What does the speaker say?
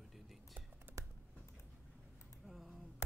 Delete.